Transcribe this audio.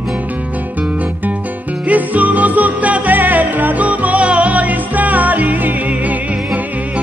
Chi sulu sutta terra tu poi stari.